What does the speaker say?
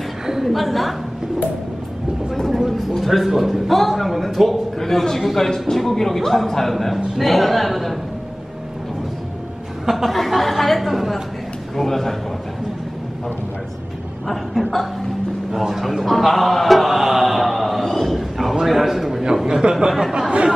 빨라? 잘했을 것 같아요. 어? 확실한 거는? 그래도 지금까지 최고 기록이 1004였나요? 네, 맞아요, 맞아요. 잘했던 것 같아요. 그거보다 잘할 것 같아요. 바로 공개하겠습니다. 와, 잘한다. 아. 아무나 하시는군요.